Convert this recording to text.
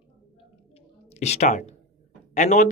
Start. Another.